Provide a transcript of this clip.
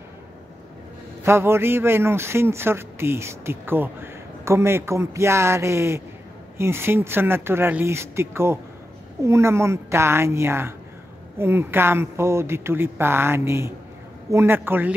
Favoriva in un senso artistico, come compiare in senso naturalistico una montagna, un campo di tulipani, una collina.